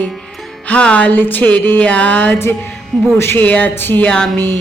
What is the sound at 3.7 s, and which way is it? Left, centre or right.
Speech, left.